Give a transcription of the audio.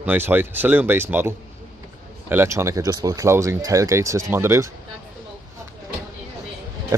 Nice height, saloon-based model. Electronic adjustable closing tailgate system on the boot.